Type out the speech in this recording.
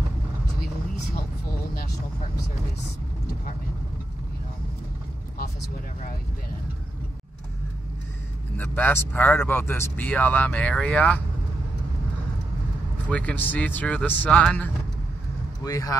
To be the least helpful National Park Service department, you know, office, whatever I've been in. And the best part about this BLM area, if we can see through the sun, we have